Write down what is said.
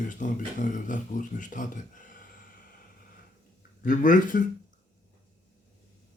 Знову обіцяв Сполучені Штати. Німеччина.